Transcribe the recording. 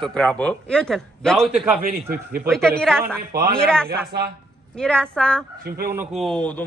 Treabă. Uite-l. Da, uite că a venit, uite, e pe uite mireasa, pe alea, mireasa. Mireasa. Și împreună cu domnul.